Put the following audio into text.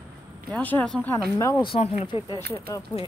Y'all should have some kind of metal something to pick that shit up with.